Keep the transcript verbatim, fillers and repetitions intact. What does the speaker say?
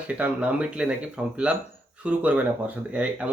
সেটা না মিটলে নাকি form fill up শুরু করবে না পর্ষদ। এমন।